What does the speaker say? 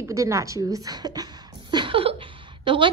Did not choose. So the one